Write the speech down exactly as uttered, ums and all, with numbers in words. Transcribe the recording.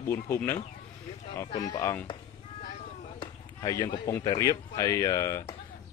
បួនភូមិហ្នឹងអរគុណព្រះអង្គហើយយើងកំពុងតែរៀបហើយ។